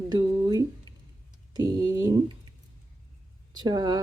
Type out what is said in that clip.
2, 3, 4।